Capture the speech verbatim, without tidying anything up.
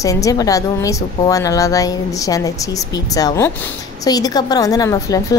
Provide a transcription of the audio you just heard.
செஞ்சேன். பட் அதுவுமே சூப்பராக நல்லா தான் இருந்துச்சு அந்த சீஸ் பீட்சாவும். ஸோ இதுக்கப்புறம் வந்து நம்ம full and full.